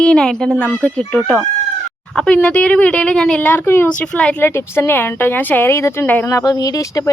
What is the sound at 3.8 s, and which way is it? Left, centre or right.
Speech, left.